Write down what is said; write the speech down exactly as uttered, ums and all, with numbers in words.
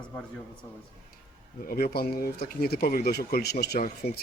Bardziej owocować. Objął Pan w takich nietypowych dość okolicznościach funkcję.